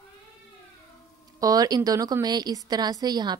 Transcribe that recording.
और इन दोनों को मैं इस तरह से यहाँ।